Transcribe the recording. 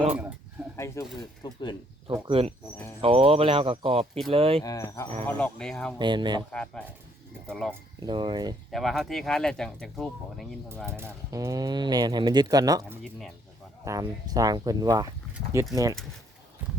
เนาะ ให้ทุบขึ้น ทุบขึ้น โอ้ ไปแล้วก็กรอบปิดเลย เออ เฮาล็อกเด้ เฮา แม่นๆ ล็อกคานไว้ เป็นตัวล็อก โดย แต่ว่าเฮาเทคานแล้วจั่งทุบ ได้ยินเพิ่นว่าแนวนั้น แม่น ให้มันยึดก่อนเนาะ ให้มันยึดแน่นซะก่อน ตามช่างเพิ่นว่ายึดแน่น